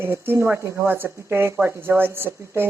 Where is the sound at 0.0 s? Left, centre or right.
Right.